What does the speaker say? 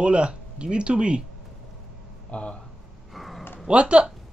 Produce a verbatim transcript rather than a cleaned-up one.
Hola, give it to me. Uh, what the?